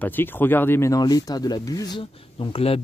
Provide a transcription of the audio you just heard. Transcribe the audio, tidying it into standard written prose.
Regardez maintenant l'état de la buse. Donc la